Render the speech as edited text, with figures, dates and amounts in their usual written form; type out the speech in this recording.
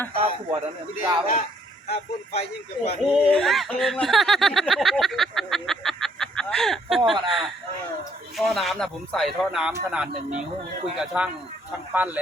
ตาขวดนะเนี่ย พี่แดงถ้าพ่นไฟยิ่งจะ โอ้โหมันเทิงแล้ว ท่อนะ ท่อน้ำนะผมใส่ท่อน้ำขนาด1 นิ้วคุยกับช่างปั้นแล้ว